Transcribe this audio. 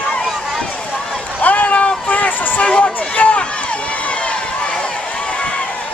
All right, offense, let's see what you got.